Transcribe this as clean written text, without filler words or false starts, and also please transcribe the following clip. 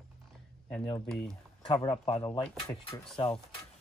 And they'll be covered up by the light fixture itself.